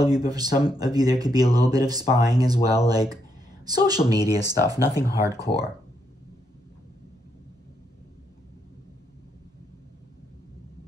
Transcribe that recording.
Of you, but for some of you, there could be a little bit of spying as well, like social media stuff, nothing hardcore.